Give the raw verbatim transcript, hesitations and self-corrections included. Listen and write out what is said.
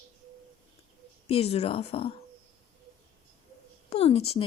Bir zürafa. Bunun içine